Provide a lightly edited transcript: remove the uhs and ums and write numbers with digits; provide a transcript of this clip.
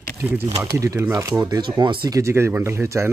ठीक है जी, बाकी डिटेल मैं आपको दे चुका हूँ। 80 kg का ये बंडल है चाइना।